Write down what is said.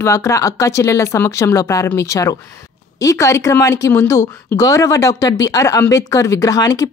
డ్వాక్రా అక్కా చెల్లెళ్ల సమక్షంలో ప్రారంభించారు. ఈ కార్యక్రమానికి ముందు గౌరవ డాక్టర్ బిఆర్ అంబేద్కర్ విగ్రహానికి